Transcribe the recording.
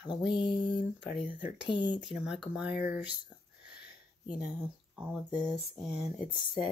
Halloween, Friday the 13th, you know, Michael Myers, you know, all of this. And it's set.